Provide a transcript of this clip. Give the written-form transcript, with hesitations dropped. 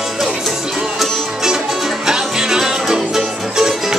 How can I roll?